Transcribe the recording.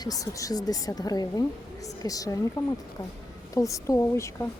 660 гривень з кишеньками, така толстовочка.